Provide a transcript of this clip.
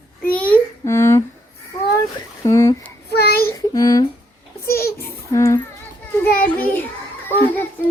3, 4, 5, 6, 7.